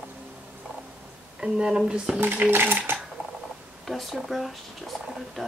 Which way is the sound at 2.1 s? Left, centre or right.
Right.